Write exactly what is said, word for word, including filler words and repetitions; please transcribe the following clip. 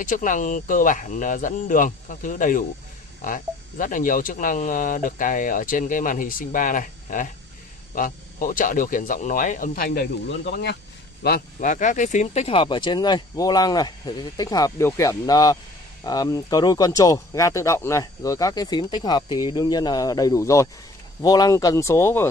Chức năng cơ bản dẫn đường các thứ đầy đủ. Đấy, rất là nhiều chức năng được cài ở trên cái màn hình Sync ba này. Đấy. Vâng, hỗ trợ điều khiển giọng nói, âm thanh đầy đủ luôn các bác nhá. Vâng, và các cái phím tích hợp ở trên đây, vô lăng này, tích hợp điều khiển uh, um, cruise control, ga tự động này, rồi các cái phím tích hợp thì đương nhiên là đầy đủ rồi. Vô lăng cần số của